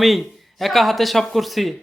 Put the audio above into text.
আমি একা হাতে সব করছি।